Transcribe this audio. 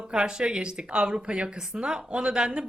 Karşıya geçtik Avrupa yakasına. O nedenle